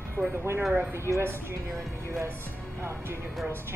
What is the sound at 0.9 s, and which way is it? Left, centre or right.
Speech, right.